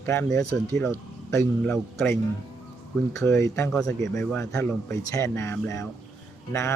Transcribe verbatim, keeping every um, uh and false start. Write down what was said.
กล้ามเนื้อส่วนที่เราตึงเราเกร็ง คุณเคยตั้งข้อสังเกตไหมว่าถ้าลงไปแช่น้ำแล้ว น้ำ